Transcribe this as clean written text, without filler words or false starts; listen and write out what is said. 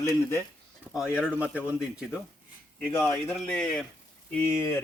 ಇದೆ, 2 ಮತ್ತು 1 ಇಂಚಿದು. ಈಗ ಇದರಲ್ಲಿ ಈ.